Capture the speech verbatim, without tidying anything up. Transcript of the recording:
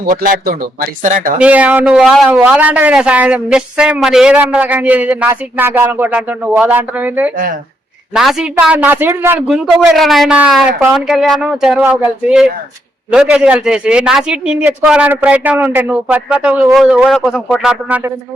కొట్లాడుతుండు, మరి ఇస్తారంట? నీ నువ్వు హోదా అంటే సాయంత్రం నెక్స్ట్ టైం మరి ఏదన్నా రకం చేసి నా సీట్ నాకు కావాలని కొట్లాడుతున్నావు, నువ్వు హోదా అంటున్నావు ఏంది? నా సీట్ నా నా సీట్ నాకు గుంజుకోపోయారా నాయన. పవన్ కళ్యాణ్, చంద్రబాబు కలిసి, లోకేష్ కలిసేసి నా సీట్ నేను తెచ్చుకోవాలనే ప్రయత్నంలో ఉంటే నువ్వు పతి పతి హోదా కోసం కొట్లాడుతున్నా అంటే.